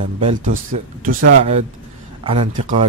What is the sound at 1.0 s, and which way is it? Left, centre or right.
Speech, right.